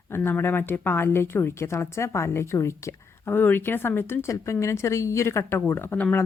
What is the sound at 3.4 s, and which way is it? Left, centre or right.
Speech, left.